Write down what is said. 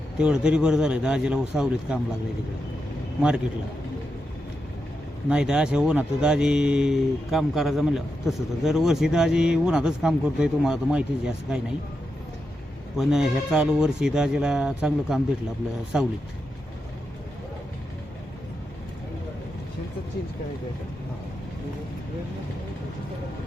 तेवढं तरी बरं झालं, दाजीला सावलीत काम लागलं तिकडं मार्केटला. नाही तर अशा उन्हात दाजी काम करायचं म्हणलं तसं तर दरवर्षी दाजी उन्हातच काम करतोय, तुम्हाला तर माहितीच आहे, असं काही नाही. पण ह्या चालू वर्षी दाजीला चांगलं काम भेटलं आपलं सावलीत. चेंज करायचं.